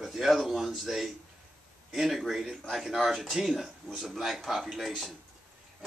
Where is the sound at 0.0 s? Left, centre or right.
Centre.